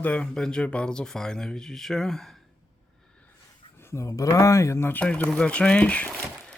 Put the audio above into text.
Będzie bardzo fajne, widzicie? Dobra, jedna część, druga część.